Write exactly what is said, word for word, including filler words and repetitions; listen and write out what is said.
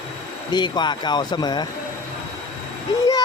ดีกว่าเก่าเสมอ